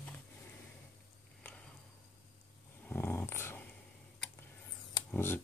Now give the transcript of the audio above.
Вот.